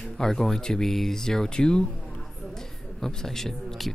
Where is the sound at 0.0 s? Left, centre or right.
Centre.